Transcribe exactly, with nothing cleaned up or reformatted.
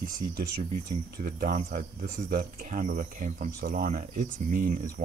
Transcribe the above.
C distributing to the downside. This is that candle that came from Solana. Its mean is